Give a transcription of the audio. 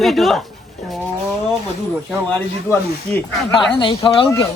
ઓ, બધું રોશન મારી દીધું આ ડૂસી. ભાને નહીં ખવડાવું કે.